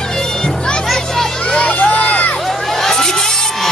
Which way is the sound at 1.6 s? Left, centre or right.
Left.